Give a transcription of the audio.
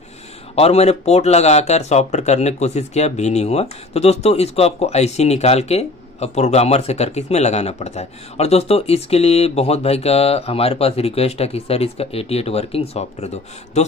और मैंने पोर्ट लगाकर सॉफ्टवेयर करने की कोशिश किया, भी नहीं हुआ। तो दोस्तों इसको आपको आईसी निकाल के प्रोग्रामर से करके इसमें लगाना पड़ता है। और दोस्तों इसके लिए बहुत भाई का हमारे पास रिक्वेस्ट है कि सर इसका 88 वर्किंग सॉफ्टवेयर दो।